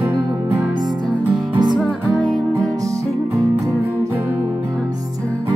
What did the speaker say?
Du warst da, es war ein Geschenk, denn du warst da.